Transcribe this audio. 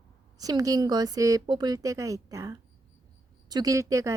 심긴 것을 뽑을 때가 있다. 죽일 때가.